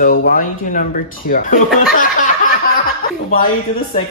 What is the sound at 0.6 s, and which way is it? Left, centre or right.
Speech, left.